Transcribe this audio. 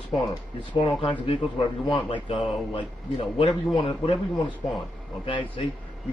Spawner. You spawn all kinds of vehicles wherever you want, like you know, whatever you want to spawn. Okay, see? You